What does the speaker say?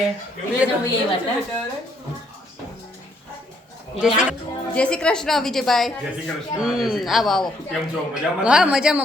એટલે જ અમે આવ્યા હતા. જય શ્રી કૃષ્ણ વિજયભાઈ. જય શ્રી કૃષ્ણ. આવો આવો. કેમ છો, મજામાં? હા, મજામાં.